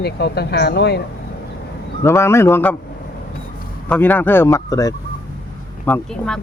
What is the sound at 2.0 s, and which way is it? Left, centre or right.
Speech, centre.